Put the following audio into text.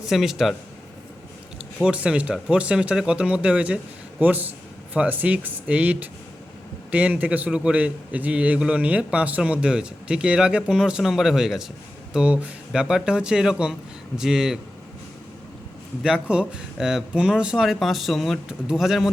Semester, fourth সেমিস্টারে কতর মধ্যে হয়েছে? কোর্স 6, 8, 10 থেকে শুরু করে এই যে এগুলো নিয়ে 500-র মধ্যে হয়েছে। ঠিক এর আগে 1500 নম্বরে হয়ে গেছে। তো ব্যাপারটা হচ্ছে এরকম যে দেখো, 1500 আর 500 মোট 2000-এর মধ্যে।